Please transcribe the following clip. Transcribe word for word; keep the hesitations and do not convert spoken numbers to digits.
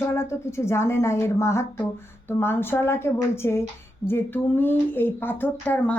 মাংসওয়ালা তো কিছু জানে না এর মাহাত্ম্য। তো মাংসওয়ালাকে বলছে যে তুমি এই পাথরটার।